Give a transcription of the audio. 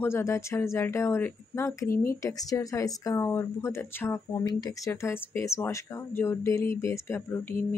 बहुत ज़्यादा अच्छा रिज़ल्ट है और इतना क्रीमी टेक्सचर था इसका और बहुत अच्छा फोमिंग टेक्सचर था इस फेस वॉश का, जो डेली बेस पे आप रूटीन में।